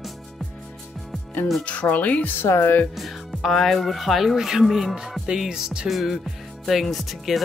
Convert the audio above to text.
in the trolley. So I would highly recommend these two things together.